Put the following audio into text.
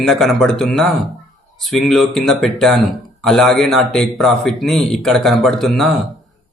కింద కనపడుతున్న స్వింగ్ లో కింద పెట్టాను. అలాగే నా టేక్ ప్రాఫిట్ని ఇక్కడ కనపడుతున్న.